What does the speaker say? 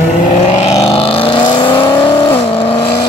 (no speech)